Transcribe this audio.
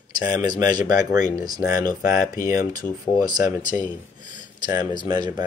Time is measured by greatness, 9:05 p.m. 24/17. Time is measured by